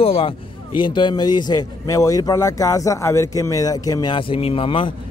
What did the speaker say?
Va. Y entonces me dice, me voy a ir para la casa a ver qué me hace mi mamá.